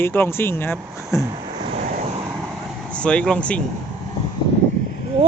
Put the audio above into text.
กลองซิ่งนะครับ สวยกลองซิ่ง โอ้